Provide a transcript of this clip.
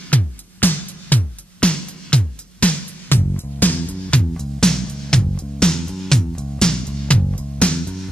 (no speech)